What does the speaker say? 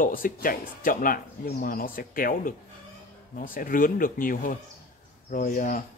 Độ xích chạy chậm lại nhưng mà nó sẽ kéo được, nó sẽ rướn được nhiều hơn. Rồi.